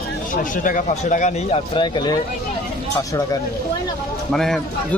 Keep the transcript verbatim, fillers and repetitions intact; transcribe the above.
সাতশো টাকা পাঁচশো টাকা নিই, আর প্রায় গেলে পাঁচশো টাকা নিই। মানে।